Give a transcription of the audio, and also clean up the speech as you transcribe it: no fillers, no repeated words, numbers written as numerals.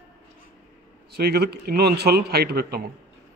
So ಈಗ ಇದಕ್ಕೆ ಇನ್ನೂ ಒಂದು ಸ್ವಲ್ಪ ಹೈಟ್ ಬೇಕು ನಮಗೆ.